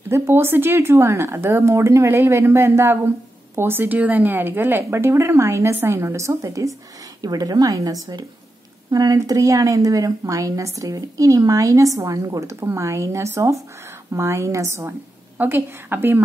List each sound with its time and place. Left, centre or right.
0.1 s a woman's voice: right